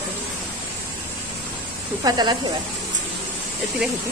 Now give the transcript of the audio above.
फूफा तला हवय। एती ले।